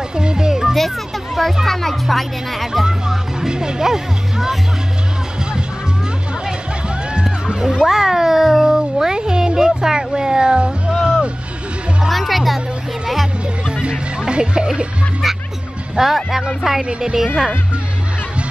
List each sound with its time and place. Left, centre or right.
0.1 s music: right
1.7 s speech: centre
2.7 s speech: centre
7.6 s a sound: centre
12.1 s music: centre
13.8 s music: right
15.2 s music: centre
16.3 s speech: centre